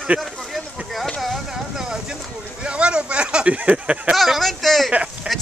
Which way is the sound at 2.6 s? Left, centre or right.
Right.